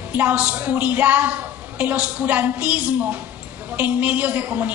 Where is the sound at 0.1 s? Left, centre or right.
Centre.